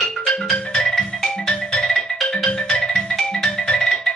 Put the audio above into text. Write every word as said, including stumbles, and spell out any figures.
(no speech)